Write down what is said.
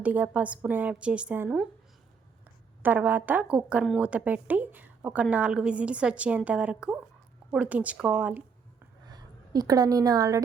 కొద్దిగా పసుపును యాడ్ చేశాను. తర్వాత కుక్కర్ మూత పెట్టి ఒక 4 విజిల్స్ వచ్చేంత వరకు ఉడికించుకోవాలి. ఇక్కడ నేను ఆల్రెడీ.